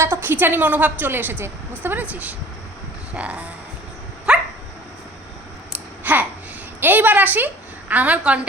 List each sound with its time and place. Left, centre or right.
0.0 s a woman's voice: right; by 3.4 s centre
4.3 s dog: centre
5.7 s babbling: right
6.7 s a woman's voice: right